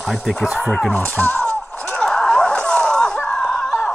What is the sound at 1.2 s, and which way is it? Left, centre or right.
Music, left.